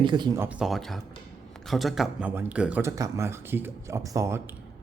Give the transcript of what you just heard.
นี่คือ King of Swords ครับ เขาจะกลับมาวันเกิด เขาจะกลับมา King of Swords.